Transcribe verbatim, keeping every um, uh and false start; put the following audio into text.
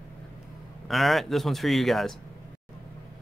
All right, this one's for you guys.